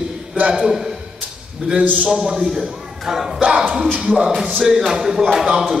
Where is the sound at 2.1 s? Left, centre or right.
Centre.